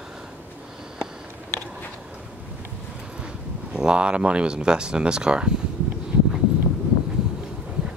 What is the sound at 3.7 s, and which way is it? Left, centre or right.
Speech, centre.